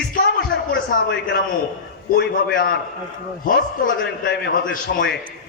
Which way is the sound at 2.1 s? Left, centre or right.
Left.